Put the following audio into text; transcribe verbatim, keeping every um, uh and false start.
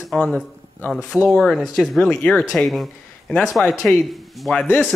On the on the floor, and it's just really irritating. And that's why I tell you why this